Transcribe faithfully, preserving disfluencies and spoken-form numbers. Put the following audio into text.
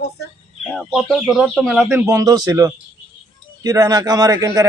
হ্যাঁ, কত রোড তো মেলা দিন বন্ধ ছিল। কিরানা কামার এখানকার।